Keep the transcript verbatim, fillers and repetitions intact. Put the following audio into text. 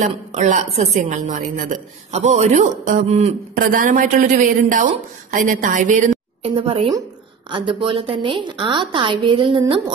ഉള്ള സസ്യങ്ങൾ എന്ന് പറയുന്നത്. അപ്പോൾ ഒരു പ്രധാനമായിട്ടുള്ളൊരു വേരുണ്ടാവും, അതിനെ തായ്വേര് എന്ന് പറയും. അതുപോലെ തന്നെ ആ തായ്വേരിൽ നിന്നും.